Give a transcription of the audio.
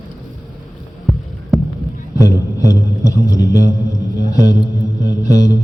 Hello, hello, alhamdulillah, hello, hello.